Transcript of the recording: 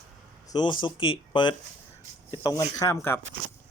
ซูซูกิเปิด จะตรงกันข้ามกับ